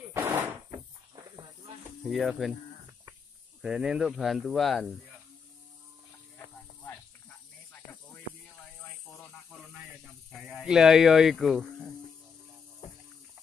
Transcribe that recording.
Iya, ben. Ben untuk bantuan. Lah iya iku.